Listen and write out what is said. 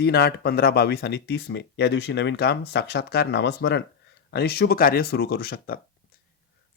3, 8, 15, 22 आणि 30 मे या दिवशी नवीन काम, साक्षात्कार, नामस्मरण आणि शुभ कार्य सुरू करू शकतात.